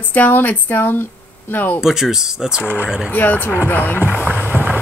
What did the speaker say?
It's down, no. Butcher's, that's where we're heading. Yeah, that's where we're going.